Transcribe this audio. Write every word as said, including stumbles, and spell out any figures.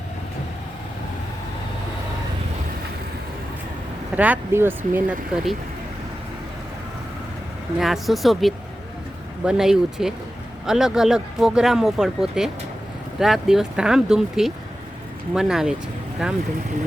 રાત દિવસ મહેનત કરી ને આ સુશોભિત બનાવ્યું છે. અલગ અલગ પ્રોગ્રામો પણ પોતે રાત દિવસ ધામધૂમથી મનાવે છે, ધામધૂમથી.